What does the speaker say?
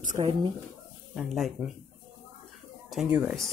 Subscribe me and like me. Thank you guys.